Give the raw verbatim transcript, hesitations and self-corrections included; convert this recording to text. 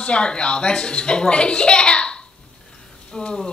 Sorry, y'all. That's just gross. Yeah. Ooh.